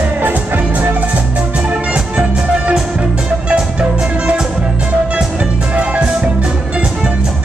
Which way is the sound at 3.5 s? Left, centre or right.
Right.